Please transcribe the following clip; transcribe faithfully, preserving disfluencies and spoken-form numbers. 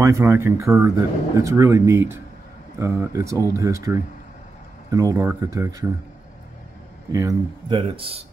Wife and I concur that it's really neat. Uh, it's old history and old architecture, and that it's